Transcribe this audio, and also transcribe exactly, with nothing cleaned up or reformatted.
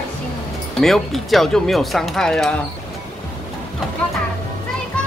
没有比较就没有伤害啊。不要打了，这个。